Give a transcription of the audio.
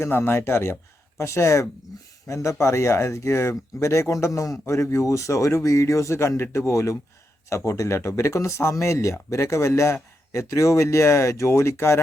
നന്നായിട്ട് അറിയാം. പക്ഷേ എന്താ പറയുക, എനിക്ക് ഇവരെ കൊണ്ടൊന്നും ഒരു വ്യൂസ് ഒരു വീഡിയോസ് കണ്ടിട്ട് പോലും സപ്പോർട്ടില്ല കേട്ടോ. ഇവരൊക്കൊന്നും സമയമില്ല. ഇവരൊക്കെ വല്ല എത്രയോ വലിയ ജോലിക്കാരാണ്.